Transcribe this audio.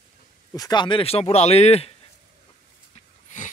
Os carneiros estão por ali.